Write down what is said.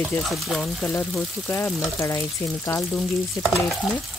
जैसे brown colour हो चुका है, अब मैं कढ़ाई से निकाल दूंगी इसे प्लेट में।